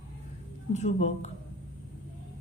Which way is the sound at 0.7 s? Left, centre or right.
Left.